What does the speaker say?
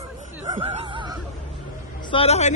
Så er der.